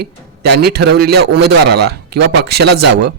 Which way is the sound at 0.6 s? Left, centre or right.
Right.